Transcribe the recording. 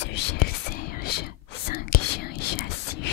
5, 6,